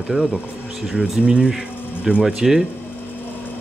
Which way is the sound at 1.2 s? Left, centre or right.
Right.